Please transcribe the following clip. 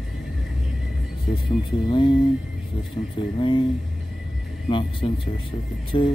System 2 lean, system 2 lean, knock sensor circuit 2.